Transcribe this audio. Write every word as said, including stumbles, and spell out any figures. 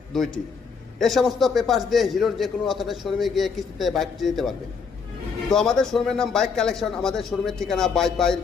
দুইটি। এ সমস্ত পেপারস দিয়ে হিরোর যে কোনো অথরাইজড শোরুমে গিয়ে কিস্তিতে বাইকটি নিতে পারবে। তো আমাদের শোরুমের নাম বাইক কালেকশন। আমাদের শোরুমের ঠিকানা বাইপাইল।